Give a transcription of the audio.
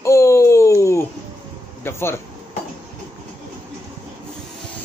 Oh, duffer.